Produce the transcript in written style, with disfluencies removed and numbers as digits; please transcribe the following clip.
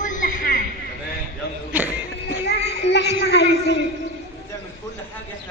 كل حاجة. تمام، يلا. اللي إحنا عايزينه. بتعمل كل حاجة إحنا.